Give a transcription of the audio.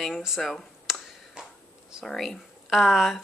So sorry.